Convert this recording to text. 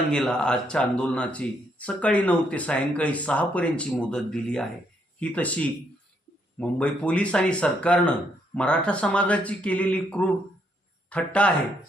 जरांगेला आजच्या आंदोलनाची सकाळी 9 ते सायंकाळी 6पर्यंतची मुदत दिली आहे. ही तशी मुंबई पोलीस आणि सरकारनं मराठा समाजाची केलेली क्रूर थट्टा आहे.